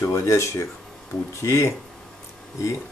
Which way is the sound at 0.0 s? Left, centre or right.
Left.